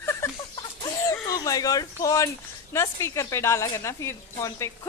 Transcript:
Oh my God, phone ना speaker पे डाला करना, फिर फोन पे।